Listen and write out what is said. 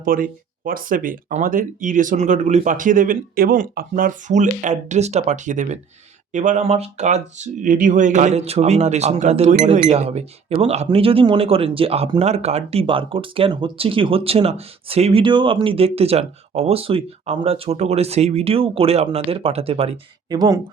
পরে হোয়াটসঅ্যাপে আমাদের ই রেশন কার্ডগুলি পাঠিয়ে দেবেন এবং আপনার ফুল অ্যাড্রেসটা পাঠিয়ে দেবেন। এবার আমার কাজ রেডি হয়ে গেলে কার্ডের ছবি আপনার রেশন কার্ড তৈরি আপনাদের ঘরে দেওয়া হয়ে হবে। এবং আপনি যদি মনে করেন যে আপনার কার্ডটি বারকোড স্ক্যান হচ্ছে কি হচ্ছে না, সেই ভিডিও আপনি দেখতে চান, অবশ্যই আমরা ছোটো করে সেই ভিডিওও করে আপনাদের পাঠাতে পারি। এবং।